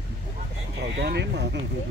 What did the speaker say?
Trời cho nếm mà.